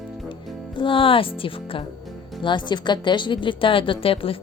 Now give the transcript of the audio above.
Ластівка. Ластівка теж відлітає до теплих.